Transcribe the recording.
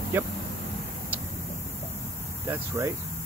Yep. That's right.